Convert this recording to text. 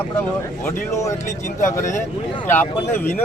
આપણા વડીલો એટલી ચિંતા કરે છે કે આપણને વિનય.